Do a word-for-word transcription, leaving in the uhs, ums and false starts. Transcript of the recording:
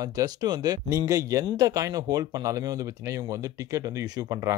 Just வந்து நீங்கள் எந்த காயினை ஹோல்ட் பண்ணாலுமே வந்து பார்த்தீங்கன்னா இவங்க வந்து டிக்கெட் வந்து இஷ்யூ பண்ணுறாங்க.